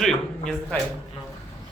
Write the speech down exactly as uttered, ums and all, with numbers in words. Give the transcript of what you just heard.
Żyją, nie zdychają. No.